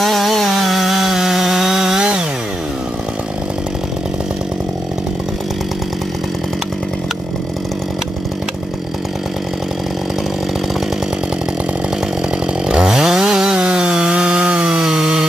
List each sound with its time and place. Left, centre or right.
0.0 s chainsaw: centre
12.6 s chainsaw: centre